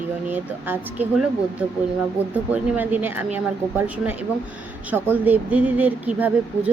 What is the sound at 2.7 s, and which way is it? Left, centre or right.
A woman's voice, centre.